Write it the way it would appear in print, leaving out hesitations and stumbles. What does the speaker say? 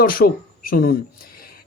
দর্শক শুনুন।